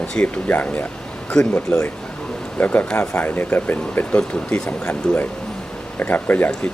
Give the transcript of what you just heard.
ชีพทุกอย่างเนี่ยขึ้นหมดเลย แล้วก็ค่าไฟเนี่ยก็เป็นต้นทุนที่สำคัญด้วย นะครับ ก็อยากที่